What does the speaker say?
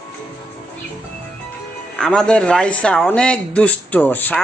আমাদের রাইসা অনেক দুষ্ট।